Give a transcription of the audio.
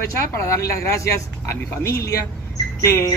Aprovechar para darle las gracias a mi familia que